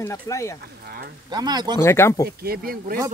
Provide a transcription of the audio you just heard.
En la playa. Ajá. En el campo. Es que es bien grueso.